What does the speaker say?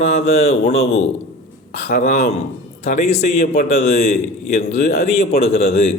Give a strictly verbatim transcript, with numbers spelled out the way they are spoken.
உணவு ஹராம், தடை செய்யப்பட்டது என்று அறியப்படுகிறது.